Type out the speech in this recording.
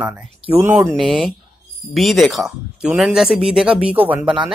है। Q node ने B देखा, क्यू नोड ने जैसे बी देखा, बी को 1 बनाना है।